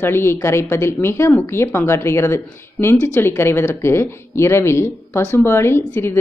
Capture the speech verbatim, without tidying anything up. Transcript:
சளியை கரைப்பதில் மிக முக்கிய பங்காற்றுகிறது. நெஞ்சுச்சளி கரைவதற்கு இரவில் பசும்பாலில் சிறிது.